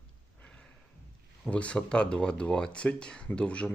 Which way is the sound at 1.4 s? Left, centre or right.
Centre.